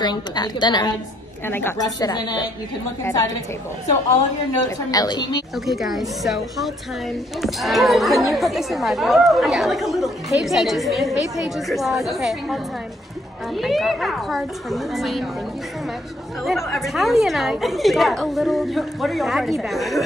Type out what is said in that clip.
Drink at dinner, and I got to sit at the You can look inside of it. Table. So all of your notes from your Ellie. Teammates. Okay guys, so haul time. Can you put this in my vlog? Yeah. Hey Paige's vlog. Okay, haul time. I got my cards from the team. Thank you so much. And Tally and I got a little baggy bag.